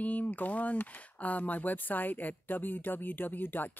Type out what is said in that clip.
Go on my website at www.